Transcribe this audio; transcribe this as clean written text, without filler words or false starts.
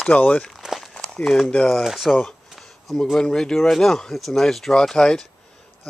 Install it, and so I'm gonna go ahead and ready to do it right now. It's a nice Drawtite.